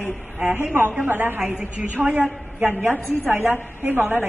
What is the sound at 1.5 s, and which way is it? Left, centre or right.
Speech, centre.